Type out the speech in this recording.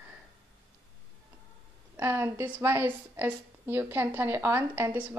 This one is you can turn it on, and this